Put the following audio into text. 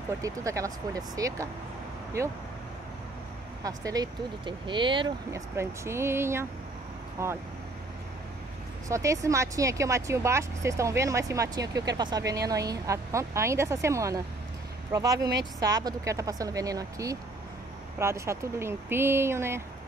Cortei tudo aquelas folhas secas, viu? Rastelei tudo o terreiro, minhas plantinhas. Olha. Só tem esses matinhos aqui, o matinho baixo que vocês estão vendo, mas esse matinho aqui eu quero passar veneno ainda essa semana. Provavelmente sábado quero estar passando veneno aqui, pra deixar tudo limpinho, né?